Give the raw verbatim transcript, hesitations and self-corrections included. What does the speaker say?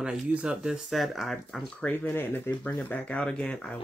When I use up this set, I, I'm craving it, and if they bring it back out again, I